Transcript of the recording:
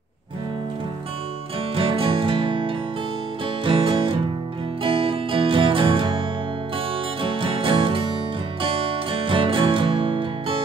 (no speech)